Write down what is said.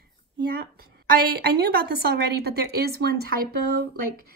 Yep. I knew about this already, but there is one typo. Like,